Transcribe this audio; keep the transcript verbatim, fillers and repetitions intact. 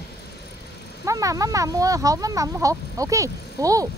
Mama, mama mua hậu, mama mua hậu. Ok. Ồ.